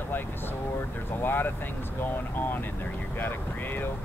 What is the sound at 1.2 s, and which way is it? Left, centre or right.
Speech, left.